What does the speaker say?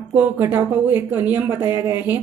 आपको घटाव का वो एक नियम बताया गया है।